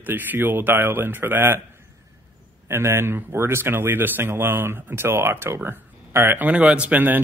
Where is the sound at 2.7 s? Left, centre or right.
Right.